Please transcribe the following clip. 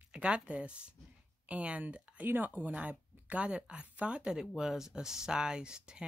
I got this, and you know, when I got it, I thought that it was a size 10.